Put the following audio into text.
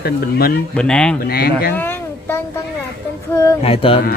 Tên Bình Minh. Bình An. Bình An chứ. Tên con là tên Phương. Hai tên.